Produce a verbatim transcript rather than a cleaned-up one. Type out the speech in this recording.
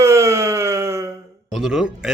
오늘은.